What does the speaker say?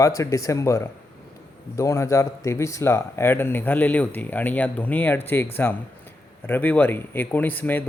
5 December 2023ला add निघालेली होती आणि या दोन्ही ॲडची एक्झाम रविवारी 19 मे.